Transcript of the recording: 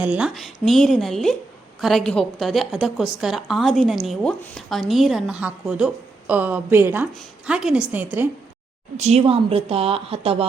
ಎಲ್ಲ ನೀರಿನಲ್ಲಿ ಕರಗಿ ಹೋಗ್ತದೆ. ಅದಕ್ಕೋಸ್ಕರ ಆ ದಿನ ನೀವು ನೀರನ್ನು ಹಾಕೋದು ಬೇಡ. ಹಾಗೆಯೇ ಸ್ನೇಹಿತರೆ, ಜೀವಾಮೃತ ಅಥವಾ.